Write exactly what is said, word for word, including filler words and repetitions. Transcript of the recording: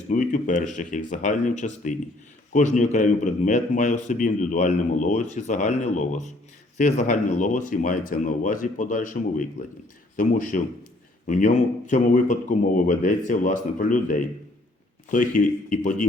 Існують у перших, як загальні в частині. Кожний окремий предмет має у собі індивідуальному логосі загальний логос. Цей загальний логос і мається на увазі в подальшому викладі, тому що в ньому в цьому випадку мова ведеться власне про людей. Той і подібні.